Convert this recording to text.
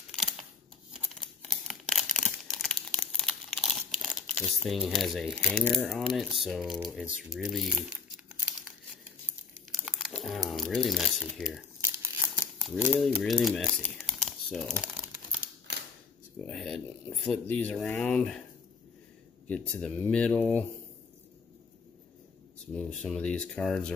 This thing has a hanger on it, so it's really, really messy here. Really, really messy. So let's go ahead and flip these around. Get to the middle. Let's move some of these cards.